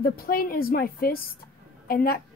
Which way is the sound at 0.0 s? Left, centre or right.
Left.